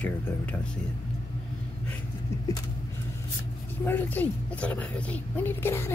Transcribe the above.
Jericho every time I see it. Emergency! It's an emergency! We need to get out of